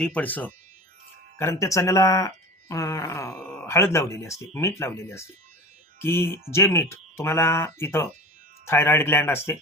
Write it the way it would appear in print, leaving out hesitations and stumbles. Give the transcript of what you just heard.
पडसं, कारण त्या चण्याला हळद लावलेली असते, मीठ लावलेली असते, की जे मीठ तुम्हाला इथं थायरॉइड ग्लँड असते.